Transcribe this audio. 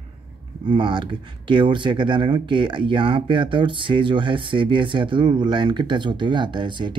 मार्ग। के और से का ध्यान रखना, के यहाँ पे आता है और से जो है से भी ऐसे आता है, तो लाइन के टच होते हुए आता है से।